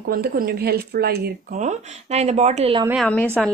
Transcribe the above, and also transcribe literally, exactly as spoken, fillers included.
வந்து கொஞ்சம் ஹெல்ப்ஃபுல்லாக இருக்கும். நான் இந்த பாட்டில் எல்லாமே அமேசானில்.